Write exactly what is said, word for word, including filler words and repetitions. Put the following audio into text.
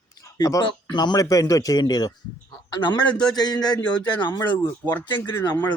അപ്പം നമ്മളിപ്പോൾ എന്തോ ചെയ്യേണ്ടത്? നമ്മളെന്തോ ചെയ്യുന്നതെന്ന് ചോദിച്ചാൽ നമ്മൾ കുറച്ചെങ്കിലും നമ്മൾ.